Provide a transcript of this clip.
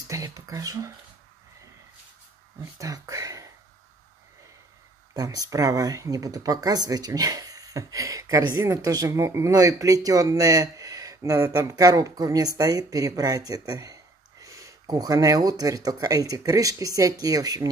Далее покажу. Вот так. Там справа не буду показывать. У меня корзина тоже мной плетенная. Надо там коробка у меня стоит, перебрать это. Кухонная утварь, только эти крышки всякие. В общем,